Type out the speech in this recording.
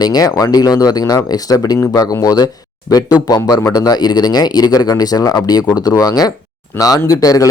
வண்டியில் வந்து பார்த்தீங்கன்னா எக்ஸ்ட்ரா ஃபிட்டிங்னு பார்க்கும்போது பெட்டு பம்பர் மட்டும்தான் இருக்குதுங்க. இருக்கிற கண்டிஷனில் அப்படியே கொடுத்துருவாங்க. நான்கு டயர்களை.